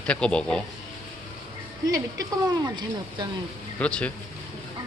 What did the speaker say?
밑에 거 먹어. 근데 밑에 거 먹는 건 재미없잖아요. 그렇지.